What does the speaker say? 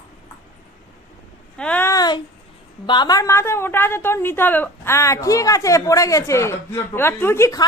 এই বাবার মাথায় ওটা আছে, তোর নিতে হবে। হ্যাঁ ঠিক আছে, পড়ে গেছে। এবার তুই কি?